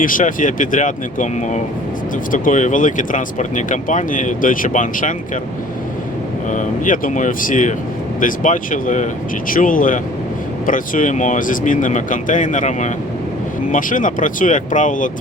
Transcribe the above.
Мій шеф є підрядником в такої великій транспортній компанії Deutsche Bahn Schenker. Я думаю, всі десь бачили чи чули. Працюємо зі змінними контейнерами. Машина працює, як правило,